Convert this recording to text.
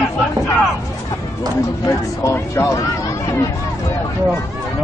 We'll be making conch chowder for weeks.